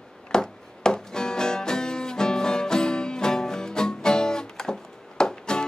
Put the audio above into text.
(no speech)